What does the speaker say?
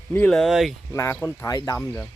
นี่เลยนาคนไทยดำเนี่ย